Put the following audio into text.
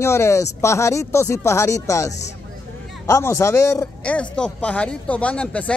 Señores, pajaritos y pajaritas. Vamos a ver, estos pajaritos van a empezar.